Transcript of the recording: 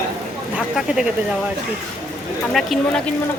ধাক্কা খেতে খেতে যাওয়া আর কি। আমরা কিনবো না কিনবো না।